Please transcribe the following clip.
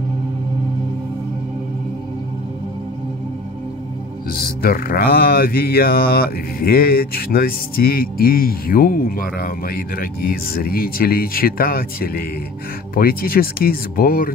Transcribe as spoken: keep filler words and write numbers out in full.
Здравия, вечности и юмора, мои дорогие зрители и читатели! Поэтический сборник.